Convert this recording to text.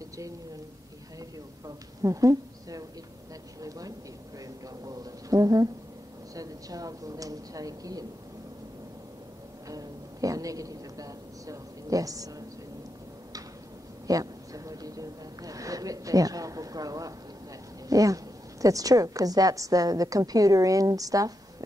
A genuine behavioural problem. So it naturally won't be approved of all the time. So the child will then take in the negative about itself in those times when. So what do you do about that? That child will grow up with that. Yeah, that's true, because that's the computer in stuff.